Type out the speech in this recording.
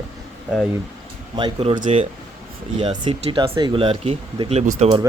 এই মাইক্রোর যে সিট টিট আছে এগুলো আর কি দেখলে বুঝতে পারবেন।